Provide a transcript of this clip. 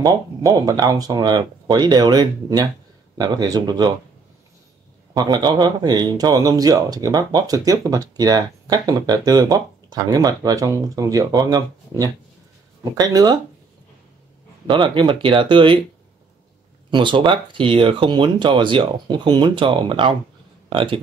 Bóp bóp vào mật ong xong là khuấy đều lên nha, là có thể dùng được rồi. Hoặc là các bác có thể cho vào ngâm rượu thì các bác bóp trực tiếp cái mật kỳ đà, cắt cái mật kỳ đà tươi, bóp thẳng cái mật vào trong trong rượu các bác ngâm nha. Một cách nữa đó là cái mật kỳ đà tươi ấy, một số bác thì không muốn cho vào rượu, cũng không muốn cho vào mật ong, thì.